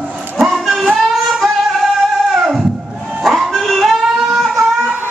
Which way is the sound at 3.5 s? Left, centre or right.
Centre.